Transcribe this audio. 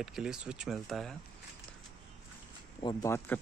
के लिए स्विच मिलता है। और बात करते।